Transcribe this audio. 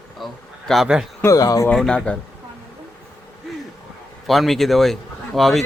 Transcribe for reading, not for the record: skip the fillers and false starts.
કાપે, આવું આવું ના કર. ફોન મૂકી દે. હોય આવી.